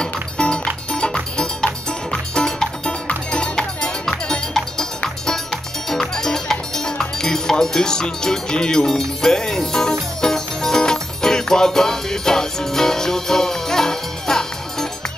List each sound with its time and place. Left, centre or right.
0.0 s music: left